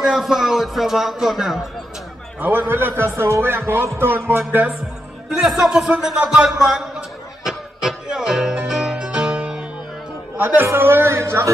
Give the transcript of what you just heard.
We are forward from and come here. And when we left us, so we are go uptown Mondays. Play something for me, no gunman. Yo. And that's how we reach.